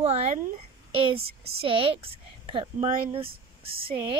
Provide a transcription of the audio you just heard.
1 is 6, put minus 6.